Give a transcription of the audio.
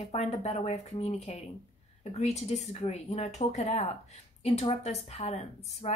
Find a better way of communicating. Agree to disagree, talk it out, interrupt those patterns, right?